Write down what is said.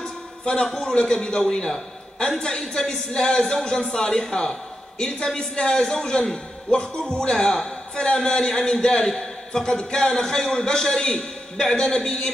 فنقول لك بدورنا: أنت التمس لها زوجا صالحا، التمس لها زوجا واخطبه لها، فلا مانع من ذلك، فقد كان خير البشر بعد نبيهم.